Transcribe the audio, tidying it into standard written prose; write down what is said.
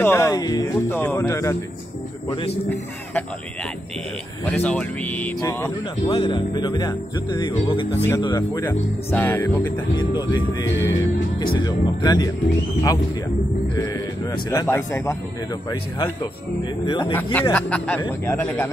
Y justo gratis. Por eso. Olvídate. Por eso volvimos. Sí, en una cuadra, pero mirá, yo te digo, vos que estás mirando de afuera, vos que estás viendo desde, qué sé yo, Australia, Austria, Nueva Zelanda, los Países Bajos, los Países Altos, de donde quieras. Porque ahora le cambié.